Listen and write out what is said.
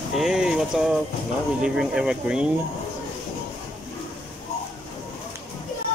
Hey, what's up? Now we're leaving Evergreen.